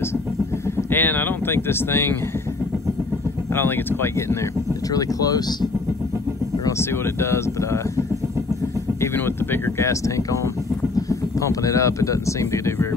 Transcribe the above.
And I don't think this thing, I don't think it's quite getting there. It's really close. We're gonna see what it does, but even with the bigger gas tank on, pumping it up, it doesn't seem to do very